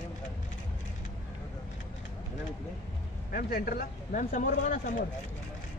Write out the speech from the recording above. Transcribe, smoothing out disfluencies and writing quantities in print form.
Ma'am, सेंटरला. Ma'am, समोर बघा ना, समोर.